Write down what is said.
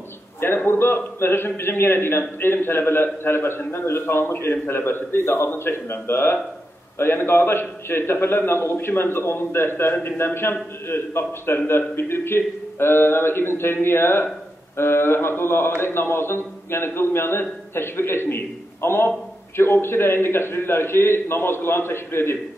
Yəni burada məsəl üçün bizim yenə deyirəm, elm tələbəsindən özü tanınmış elm tələbəsidir, də adını çəkmirəm də. Yəni qardaş dəfələrlə olub ki, mən onun dərslərini dinləmişəm, zapislərində bildirib ki, İbn Teymiyyə rəhmətullah aleyh namazın, yəni qılmayanı təkfir etməyib. Amma ki, o birisi rəyini də gətirirlər ki, namaz qılanı təkfir edib.